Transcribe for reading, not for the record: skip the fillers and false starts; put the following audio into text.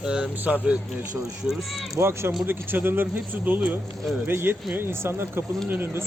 Misafir etmeye çalışıyoruz. Bu akşam buradaki çadırların hepsi doluyor Evet. ve yetmiyor. İnsanlar kapının önünde.